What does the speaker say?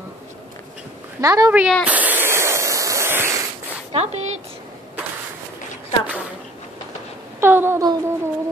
Not over yet. Stop it. Stop, guys.